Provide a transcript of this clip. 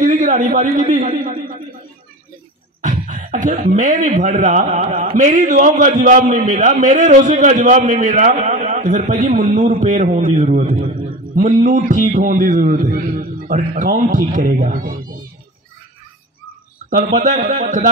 की रानी पारी की। अच्छा, मैं नहीं पढ़ रहा, मेरी दुआओं का जवाब नहीं मिला, मेरे रोजे का जवाब नहीं मिला, तो फिर भाई जी मन्नू रिपेयर होने की जरूरत है, मन्नू ठीक होने की जरूरत है। और कौन ठीक करेगा? तुहानू पता है।